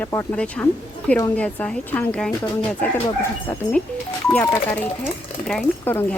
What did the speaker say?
पॉटमध्ये छान फिरवून घ्यायचं आहे, छान ग्राइंड करून घ्यायचं आहे. तर बघू शकता तुम्ही, या प्रकारे इथे ग्राइंड करून घ्यायचं.